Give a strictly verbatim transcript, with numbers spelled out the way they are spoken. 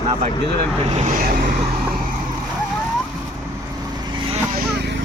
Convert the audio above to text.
నా భాగ్యం చూడండి ఫ్రెండ్స్.